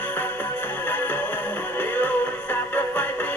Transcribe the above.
He'll only sacrifice.